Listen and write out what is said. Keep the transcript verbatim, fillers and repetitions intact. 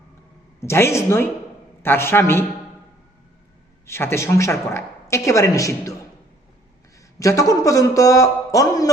জায়েজ নয় তার স্বামী সাথে সংসার করা, একেবারে নিষিদ্ধ, যতক্ষণ পর্যন্ত অন্য।